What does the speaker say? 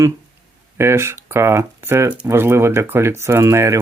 НШК. Це важливо для колекціонерів.